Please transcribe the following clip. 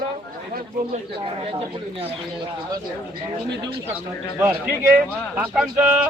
बस बोललो, याच्या पुढे नाही आपण बोलत. बस, तुम्ही देऊ शकता. बर, ठीक आहे. काकांचं.